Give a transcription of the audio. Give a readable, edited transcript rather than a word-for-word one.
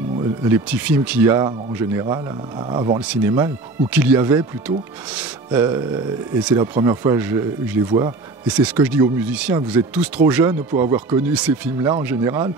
Les petits films qu'il y a en général avant le cinéma, ou qu'il y avait plutôt. Et c'est la première fois que je les vois. Et c'est ce que je dis aux musiciens, vous êtes tous trop jeunes pour avoir connu ces films-là en général.